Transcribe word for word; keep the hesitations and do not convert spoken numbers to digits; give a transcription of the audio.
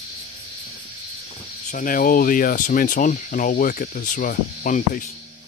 So now all the uh, cement's on, and I'll work it as uh, one piece.